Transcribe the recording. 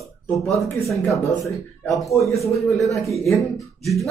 तो पद की संख्या 10 है। आपको ये समझ में लेना कि n जितना।